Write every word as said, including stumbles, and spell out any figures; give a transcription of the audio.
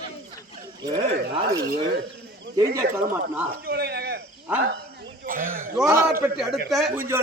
ஏய், யாரு இது? தெரிஞ்சா சொல்ல மாட்டேனா? ஆ? ஜோலார்பேட்டை அடுத்த. பூஞ்சோலை.